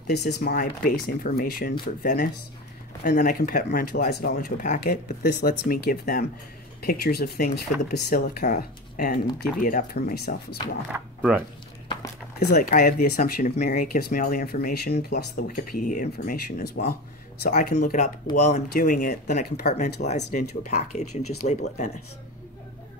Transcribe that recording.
This is my base information for Venice. And then I compartmentalize it all into a packet. But this lets me give them pictures of things for the Basilica and divvy it up for myself as well. Right. Because, like, I have the Assumption of Mary. It gives me all the information plus the Wikipedia information as well. So I can look it up while I'm doing it. Then I compartmentalize it into a package and just label it Venice.